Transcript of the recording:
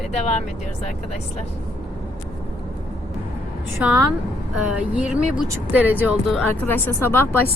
Devam ediyoruz arkadaşlar. Şu an 20,5 derece oldu arkadaşlar. Sabah.